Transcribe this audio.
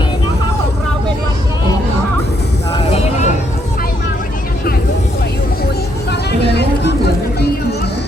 นะคะของเราเป็นวันแรกเนาะ วันนี้นะใครมาวันนี้จะถ่ายรูปสวยอยู่คุณตอนแรก แสดงว่าที่เหลือ จะไม่เยอะ